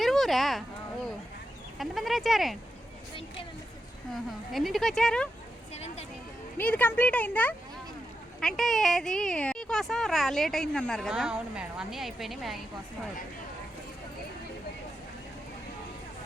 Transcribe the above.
తిరువూరా? ఓ, ఎంతమంది వచ్చారు? ఎన్నింటికి వచ్చారు? మీది కంప్లీట్ అయిందా? అంటే అది కోసం లేట్ అయింది అన్నారు కదా. అవును మేడం, అన్నీ అయిపోయినాయి, మ్యాగీ కోసం.